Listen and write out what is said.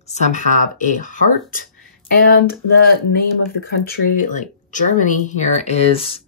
Some have a heart, and the name of the country, like Germany here, is